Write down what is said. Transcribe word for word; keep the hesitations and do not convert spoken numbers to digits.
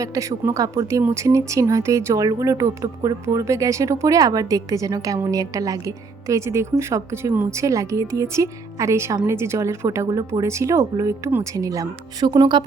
একটা শুকনো কাপড় দিয়ে মুছে নিচ্ছি, নয়তো এই জলগুলো টোপ টোপ করে পড়বে গ্যাসের উপরে, আবার দেখতে যেন কেমনই একটা লাগে। তো এই যে দেখুন সব কিছুই মুছে লাগিয়ে দিয়েছি, আর এই সামনে যে জলের ফোঁটাগুলো পড়েছিল ওগুলো একটু মুছে নিলাম। শুকনো কাপড়।